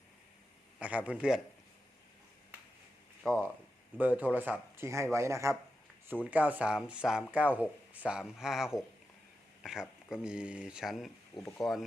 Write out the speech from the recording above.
นะครับเพื่อนๆ ก็เบอร์โทรศัพท์ที่ให้ไว้นะครับ 0933963556 นะครับ ก็มีชั้นอุปกรณ์